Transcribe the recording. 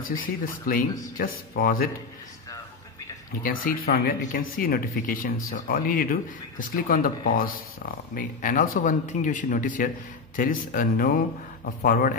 You see this playing, just pause it. You can see it from here, you can see a notification. So all you need to do, just click on the pause. And also one thing you should notice here, there is a no forward.